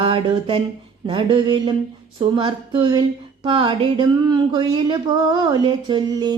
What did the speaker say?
കാടുതൻ നടുവിലും സുമർത്തുവിൽ പാടിടും കുയില് പോലെ ചൊല്ലി.